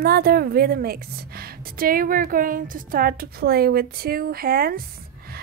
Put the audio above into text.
Another Rhythmix. Today we're going to start to play with two hands.